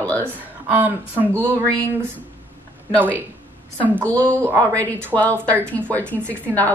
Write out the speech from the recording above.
Some glue rings, no wait, some glue already $12, $13, $14, $16.